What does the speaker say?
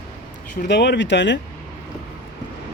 Şurada var bir tane.